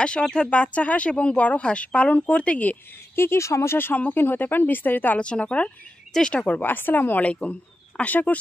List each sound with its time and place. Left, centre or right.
0.2 s speech: centre
3.2 s speech: left
3.7 s speech: left
5.2 s speech: centre